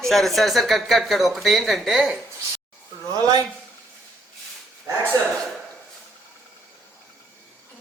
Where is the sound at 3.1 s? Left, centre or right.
Right.